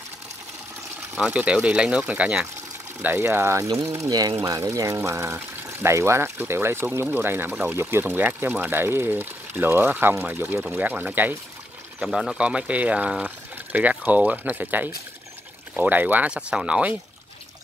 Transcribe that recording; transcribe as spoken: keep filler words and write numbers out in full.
Đó, chú Tiểu đi lấy nước này cả nhà, để uh, nhúng nhang, mà cái nhang mà đầy quá đó, chú Tiểu lấy xuống nhúng vô đây nè, bắt đầu dục vô thùng rác, chứ mà để lửa không mà dục vô thùng rác là nó cháy. Trong đó nó có mấy cái uh, cái rác khô đó, nó sẽ cháy. Ồ, đầy quá xách sao nổi.